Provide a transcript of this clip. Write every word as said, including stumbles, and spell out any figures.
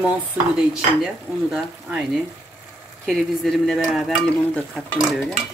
Limon suyu da içinde. Onu da aynı kerevizlerimle beraber limonu da kattım böyle.